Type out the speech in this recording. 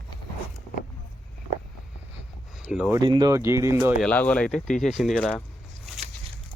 లోడిందో గీడిందో ఎలాగోలా అయితే తీసేసింది కదా.